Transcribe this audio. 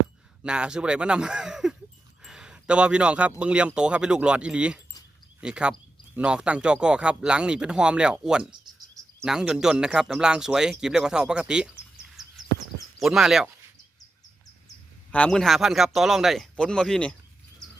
หนาซื้ออะไรมานำ แต่ว่าพี่น้องครับเบิ่งเหลี่ยมโตครับเป็นลูกหลอดอีหลี นี่ครับนอกตั้งจอก้อครับหลังนี่เป็นหอมแล้วอ้วน หนังย่นๆนะครับน้ำลางสวยกีบเล็กกว่าเท่าปกติ ผลมาแล้ว55,000ครับต่อรองได้ผลมาพี่นี่